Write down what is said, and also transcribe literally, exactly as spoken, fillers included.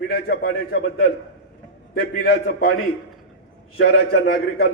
पिण्याच्या पाण्याच्या बद्दल, ते पिण्याचं पाणी शहराच्या नागरिकांना.